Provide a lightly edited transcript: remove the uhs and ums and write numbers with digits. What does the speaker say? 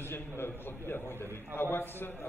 Deuxième produit, avant il avait Awax.